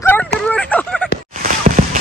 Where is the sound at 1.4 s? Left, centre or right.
Right.